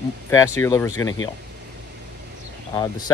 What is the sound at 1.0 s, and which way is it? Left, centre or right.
Speech, left.